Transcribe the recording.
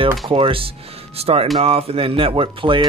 Of course, starting off, and then network player.